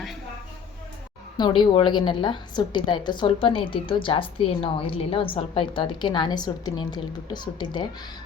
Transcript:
ನೋಡಿ, ಹೋಳಿಗೆನೆಲ್ಲ ಸುಟ್ಟಿದ್ದಾಯಿತು. ಸ್ವಲ್ಪನೇ ಇದ್ದಿತ್ತು, ಜಾಸ್ತಿ ಏನೋ ಇರಲಿಲ್ಲ, ಒಂದು ಸ್ವಲ್ಪ ಇತ್ತು. ಅದಕ್ಕೆ ನಾನೇ ಸುಡ್ತೀನಿ ಅಂತ ಹೇಳ್ಬಿಟ್ಟು ಸುಟ್ಟಿದ್ದೆ.